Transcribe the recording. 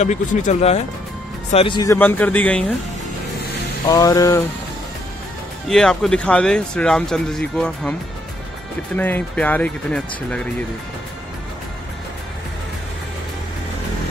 अभी कुछ नहीं चल रहा है, सारी चीज़ें बंद कर दी गई हैं। और ये आपको दिखा दे श्री रामचंद्र जी को हम, कितने प्यारे कितने अच्छे लग रही है देखो।